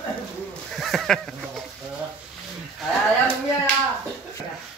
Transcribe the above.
आया, आया, मम्मी आया।